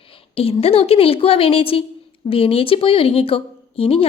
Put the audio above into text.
എന്ത് നോക്കി നിൽക്കുവാ വേണിയേച്ചി? വേണിയേച്ചി പോയി ഒരുങ്ങിക്കോ. ഇനി.